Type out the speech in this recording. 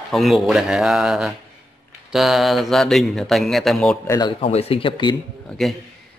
Phòng ngủ để cho gia đình ở tầng ngay tầng 1. Đây là cái phòng vệ sinh khép kín. Ok.